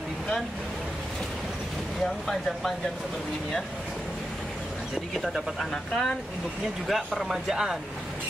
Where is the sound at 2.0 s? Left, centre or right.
Centre.